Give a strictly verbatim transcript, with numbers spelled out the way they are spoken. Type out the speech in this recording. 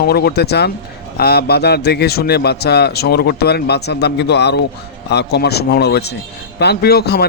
সংগ্রহ করতে চান, বাজার দেখে শুনে বাচ্চা সংগ্রহ করতে পারেন। বাচ্চার দাম কিন্তু আরও কমার সম্ভাবনা রয়েছে। প্রাণপ্রিয় খামার।